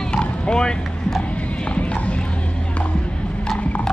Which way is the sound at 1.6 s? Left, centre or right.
Left.